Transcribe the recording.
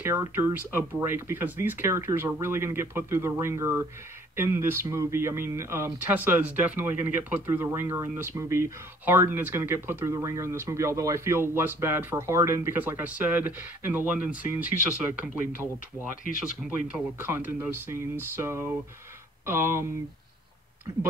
Characters a break, because these characters are really going to get put through the ringer in this movie. I mean, Tessa is definitely going to get put through the ringer in this movie. Hardin is going to get put through the ringer in this movie, although I feel less bad for Hardin because, like I said, in the London scenes, he's just a complete and total twat. He's just a complete and total cunt in those scenes. So, but